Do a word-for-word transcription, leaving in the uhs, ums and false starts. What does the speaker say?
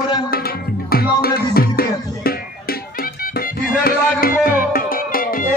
اللہ انہاں دی زندگی رکھے۔ خضر لگ پو۔